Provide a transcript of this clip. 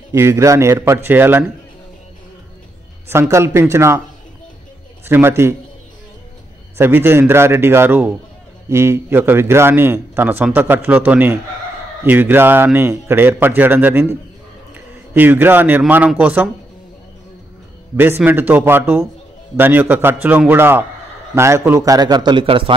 ఈ విగ్రహాన్ని ఏర్పాటు చేయాలని సంకల్పించిన శ్రీమతి సబితా ఇంద్రారెడ్డి గారు ఈ యొక్క విగ్రహాన్ని తన సొంత ఖర్చులతోని ఈ విగ్రహాన్ని ఇక్కడ ఏర్పాటు చేయడం జరిగింది. ఈ విగ్రహ నిర్మాణం కోసం బేస్మెంట్తో పాటు దాని యొక్క ఖర్చులను కూడా నాయకులు, కార్యకర్తలు ఇక్కడ.